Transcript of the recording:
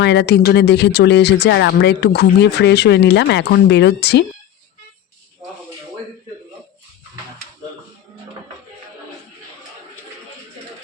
এরা তিনজনে দেখে চলে এসেছে, আর আমরা একটু ঘুমিয়ে ফ্রেশ হয়ে নিলাম, এখন বেরোচ্ছি।